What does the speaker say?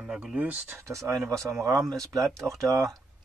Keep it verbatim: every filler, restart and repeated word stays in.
Gelöst. Das eine, was am Rahmen ist, bleibt auch da.